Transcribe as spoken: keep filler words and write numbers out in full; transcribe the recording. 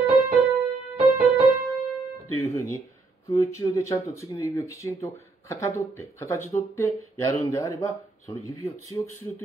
っていうふうに空中でちゃんと次の指をきちんとかたどって、形取ってやるんであれば、その指を強くすると。